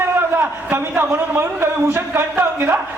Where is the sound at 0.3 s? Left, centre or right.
Right.